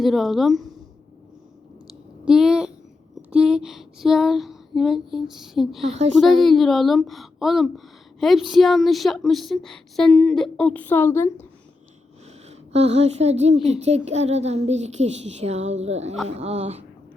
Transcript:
Oğlum. D D C R Bu da değildir oğlum. Oğlum, hepsi yanlış yapmışsın. Sen de 30 aldın. Arkadaşlar, diyeyim ki tek aradan bir kişi şey aldı. Aa.